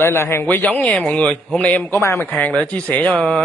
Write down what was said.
Đây là hàng quay giống nha mọi người. Hôm nay em có ba mặt hàng để chia sẻ cho.